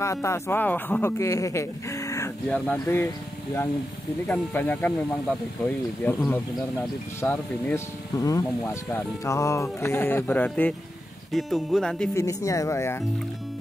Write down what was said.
Atas, wow, oke. Biar nanti yang ini kan banyakan memang tategoi, biar benar-benar nanti besar finish memuaskan. Oke, berarti ditunggu nanti finishnya ya Pak ya.